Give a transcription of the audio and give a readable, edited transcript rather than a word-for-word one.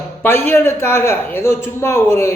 பையனுக்காக ஏதோ சும்மா ஒரு